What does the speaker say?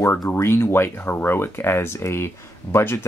Green-White Heroic as a budget.